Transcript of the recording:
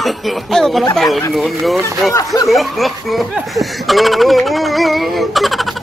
Ay, mapalata. No, no, no, no.